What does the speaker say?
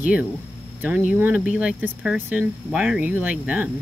You. Don't you want to be like this person? Why aren't you like them?